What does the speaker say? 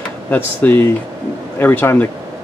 That's every time the